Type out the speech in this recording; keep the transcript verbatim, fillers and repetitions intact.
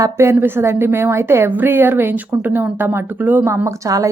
Happy అనిపిస్తుంది అండి. మేమైతే ఎవ్రీ ఇయర్ వేయించుకుంటూనే ఉంటాం అటుకులు. మా అమ్మకు చాలా.